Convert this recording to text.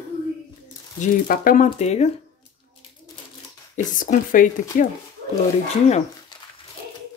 De papel manteiga. Esses confeitos aqui, ó, coloridinho, ó.